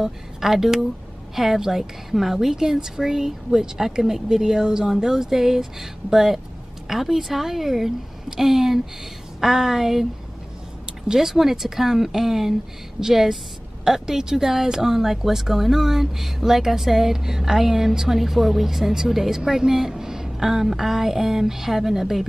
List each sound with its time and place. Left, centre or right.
0.0 s speech: centre
11.1 s speech: centre